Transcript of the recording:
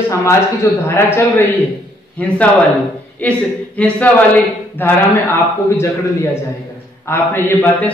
समाज की जो धारा चल रही है हिंसा वाली, इस हिंसा वाली धारा में आपको भी जकड़ लिया जाएगा। आपने ये बातें।